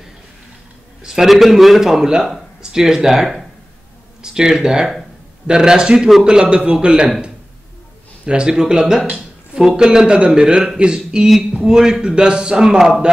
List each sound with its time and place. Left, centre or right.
1.0 s a man's voice: centre; by 7.1 s right
8.3 s a man's voice: centre
12.7 s a man's voice: centre